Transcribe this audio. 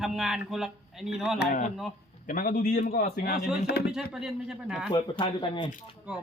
ทำงานคนละไอ้นี่เนาะหลายคนเนาะ แต่มันก็ดูดีมันก็สวยงาม สวยสวยไม่ใช่ประเด็นไม่ใช่ปัญหา เปิดไปค่ายด้วยกันไง ก็